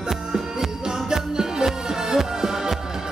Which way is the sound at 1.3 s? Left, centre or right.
Right.